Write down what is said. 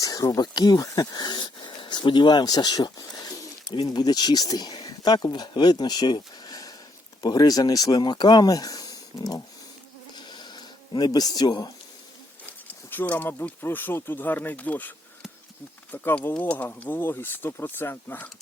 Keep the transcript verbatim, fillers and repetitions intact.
Хробаків. Сподіваємося, що він буде чистий. Так видно, що погризаний слимаками. Ну, не без цього. Вчора, мабуть, пройшов тут гарний дощ. Тут така волога, вологість стопроцентна.